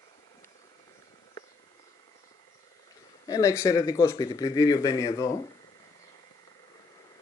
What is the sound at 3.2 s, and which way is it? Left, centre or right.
Speech, centre.